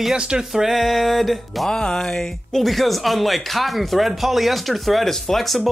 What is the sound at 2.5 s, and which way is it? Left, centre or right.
Speech, centre.